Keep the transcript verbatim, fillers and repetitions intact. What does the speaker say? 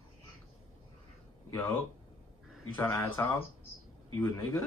Yo, you trying to add time? You a nigga?